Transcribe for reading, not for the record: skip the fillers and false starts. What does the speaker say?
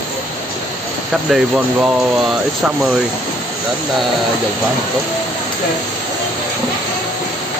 Khách đi Volvo X60 đến dòng phở Hồng Cúc.